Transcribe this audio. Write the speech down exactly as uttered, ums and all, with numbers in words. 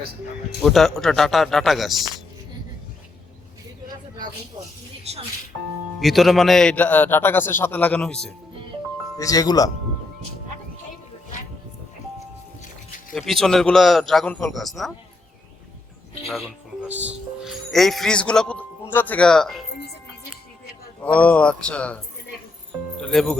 ওটা ওটা data data গাছ ভিতরে, মানে এই ডা- ডাটা গাছের সাথে লাগানো হয়েছে। এই যে এগুলা, এই পিছনের গুলা ড্রাগন ফল গাছ না? ড্রাগন ফল গাছ। এই ফ্রিজ গুলা কোন জায়গা থেকে? ও আচ্ছা, এটা লেবু।